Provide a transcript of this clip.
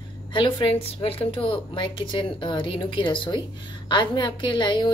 Hello friends, welcome to my kitchen Renu की रसोई। आज मैं आपके लिए लाई हूँ।